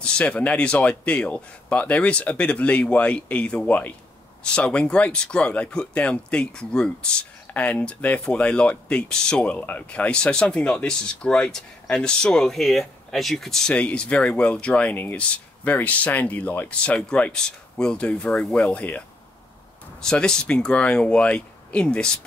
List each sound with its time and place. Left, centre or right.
0.0 s speech: centre